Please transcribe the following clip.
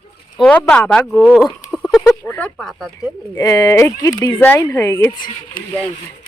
ও বাবা গো, ওটা পাতার জন্য কি ডিজাইন হয়ে গেছে। ডিজাইন।